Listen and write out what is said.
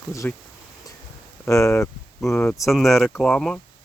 Лежить. Це не реклама.